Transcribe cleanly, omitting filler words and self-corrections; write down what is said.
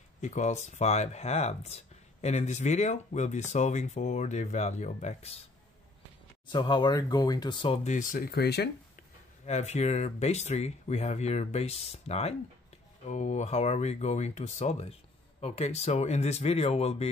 equals 5 halves. And in this video, we'll be solving for the value of x. So how are we going to solve this equation? We have here base 3, we have here base 9. So how are we going to solve it? Okay, so in this video, we'll be